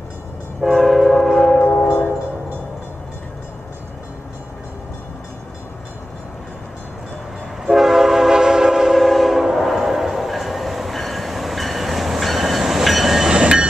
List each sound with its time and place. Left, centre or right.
0.6 s train: centre
7.6 s train: centre
13.3 s train: centre